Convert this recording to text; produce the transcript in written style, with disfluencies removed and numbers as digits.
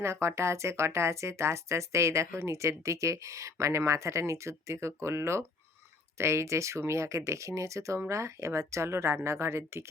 না কটা আছে কটা আছে। তো আস্তে আস্তে এই দেখো নিচের দিকে, মানে মাথাটা নিচুর দিকে করলো। তো এই যে সুমিয়াকে দেখে নিয়েছো তোমরা। এবার চলো রান্নাঘরের দিকে।